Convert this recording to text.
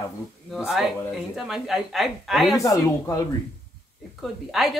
Haven't No, discovered as yet. Anytime I Or maybe it's a local breed. It could be. I just.